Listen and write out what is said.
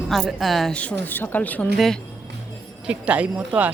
আর সকাল সন্ধে ঠিক টাইম মতো।